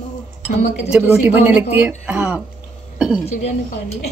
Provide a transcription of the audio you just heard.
जब रोटी बनने लगती है, हाँ। चिड़िया ने पानी।